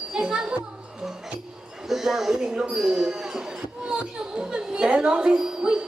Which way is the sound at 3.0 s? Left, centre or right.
Centre.